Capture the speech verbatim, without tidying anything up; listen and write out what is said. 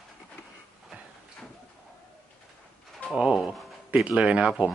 โอ้ติดเลยนะครับผม